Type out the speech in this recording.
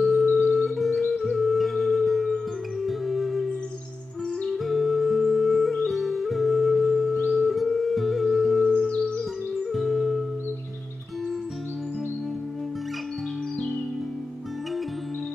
(no speech)